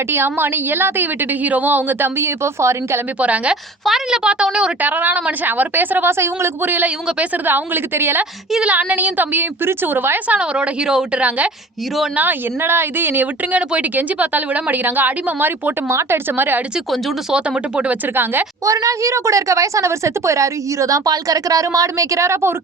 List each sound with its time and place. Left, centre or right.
0.1 s a woman's voice: right
3.2 s speech: right
3.5 s a woman's voice: centre
4.8 s a woman's voice: right
6.7 s a woman's voice: right
8.6 s a woman's voice: right
10.2 s a woman's voice: centre; by 13.2 s right
13.5 s speech: right
15.9 s a woman's voice: right
17.3 s speech: centre
18.6 s a woman's voice: right